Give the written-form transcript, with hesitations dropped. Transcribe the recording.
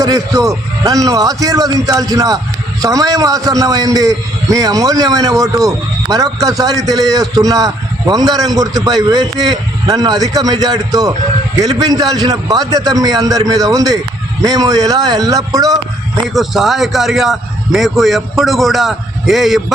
నమస్కరిస్తూ నన్ను ఆశీర్వదించాల్సిన సమయం ఆసన్నమైంది. మీ అమూల్యమైన ఓటు మరొక్కసారి తెలియజేస్తున్నా, ఉంగరం గుర్తుపై వేసి నన్ను అధిక మెజారిటీతో గెలిపించాల్సిన బాధ్యత మీ అందరి మీద ఉంది. మేము ఎల్లప్పుడూ మీకు సహాయకారిగా, మీకు ఎప్పుడు కూడా ఏ ఇబ్బంది.